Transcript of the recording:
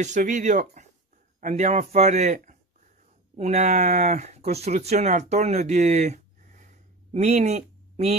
Questo video andiamo a fare una costruzione al tornio di mini.